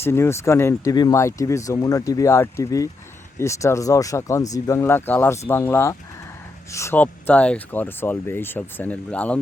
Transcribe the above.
News Con, NTV, my TV, Jamuna TV, R TV, Star Jalsha Con, Zee Bangla, Colors Bangla, সপ্তাহে কর চলবে এইসব চ্যানেলগুলো। আনন্দ।